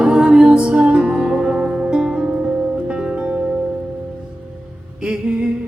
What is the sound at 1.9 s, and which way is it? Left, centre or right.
Music, centre.